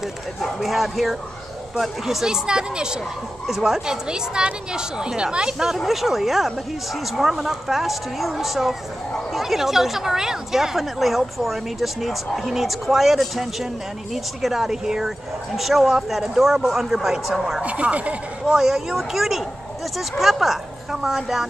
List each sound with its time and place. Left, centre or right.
0.4 s a woman's voice: centre
3.4 s a woman's voice: centre
17.6 s a woman's voice: right
18.5 s a woman's voice: centre